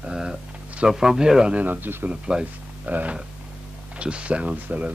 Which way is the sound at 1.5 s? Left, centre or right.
Right.